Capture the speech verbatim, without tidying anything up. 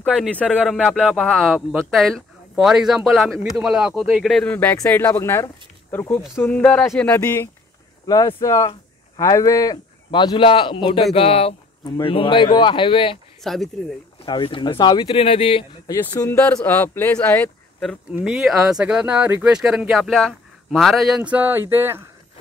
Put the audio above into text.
काय निसर्गरम्य आपल्याला पहा बघता येईल. फॉर एक्झाम्पल, आम्ही मी तुम्हाला दाखवतो, इकडे तुम्ही बॅक साईडला बघणार तर खूप सुंदर अशी नदी प्लस हायवे, बाजूला मोठं गाव, मुंबई गोवा हायवे, सावित्री नदी, सावित्री सावित्री नदी, असे सुंदर प्लेस आहेत. तर मी अ, सगळ्यांना रिक्वेस्ट करेन की आपल्या महाराजांचं इथे.